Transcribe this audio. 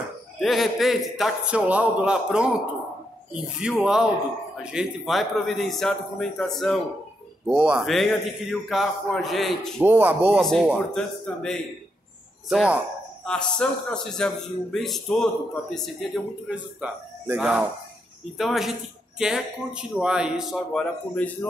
De repente, tá com o seu laudo lá pronto, envia o laudo, a gente vai providenciar a documentação. Boa. Vem adquirir o carro com a gente. Boa, boa, boa. Isso é importante também. Então, ó, a ação que nós fizemos no mês todo para a PCD deu muito resultado. Legal. Tá? Então a gente quer continuar isso agora para o mês de